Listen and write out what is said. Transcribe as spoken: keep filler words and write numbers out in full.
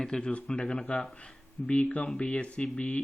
అయితే చూసుకుంటే కనుక BCom, BSc, B.